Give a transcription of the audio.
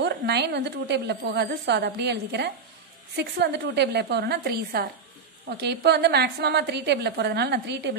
9 வந்து 2 டேபிளில் போகாது, ஸோ அதை அப்படியே எழுதிக்கிறேன். 6 வந்து 2 டேபிள் எப்போ வரும்னா 3 சார். ஓகே, இப்போ வந்து மேக்ஸிமமாக 3 டேபிளில் போகிறதுனால நான் 3 டேபிள்.